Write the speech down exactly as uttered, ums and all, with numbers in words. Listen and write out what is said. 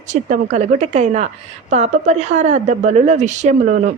చిత్తము కలుగుటకైనా పాప పరిహారార్థ బలుల విషయంలోను.